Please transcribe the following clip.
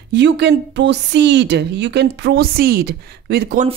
You can proceed with